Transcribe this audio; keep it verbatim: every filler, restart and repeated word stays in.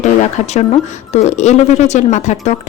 রাখার জন্য। তো aloe vera gel মাথার ত্বক।